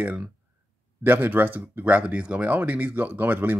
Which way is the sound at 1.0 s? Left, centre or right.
Right.